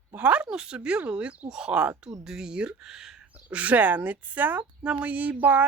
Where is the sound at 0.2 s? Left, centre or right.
Right.